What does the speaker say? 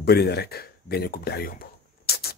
Bëri na rek gagné coupe daa yomb.